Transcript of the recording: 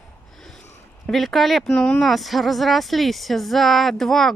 Великолепно у нас разрослись за 2